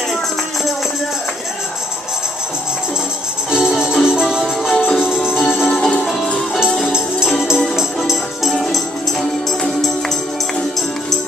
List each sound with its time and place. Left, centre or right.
3.5 s music: centre
4.6 s music: centre
5.6 s music: centre
8.0 s music: centre